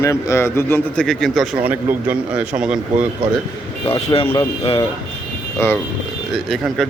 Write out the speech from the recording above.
দূর দূরান্ত থেকে কিন্তু আসলে অনেক লোকজন সমাগম করে। তো আসলে আমরা এখানকার।